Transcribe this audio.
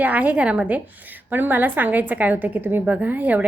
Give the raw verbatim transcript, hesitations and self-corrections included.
आहे घरामध्ये. पण मला सांगायचं काय होतं की तुम्ही बघा एवढ्या.